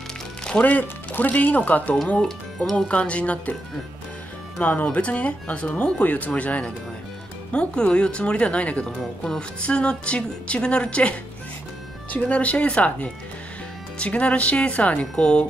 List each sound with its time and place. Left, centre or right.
0.5 s speech: left
2.1 s speech: centre
2.9 s speech: left
4.6 s speech: left